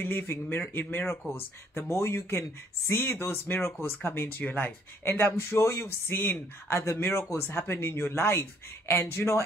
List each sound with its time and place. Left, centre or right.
0.3 s speech: left
1.8 s speech: left
6.7 s speech: left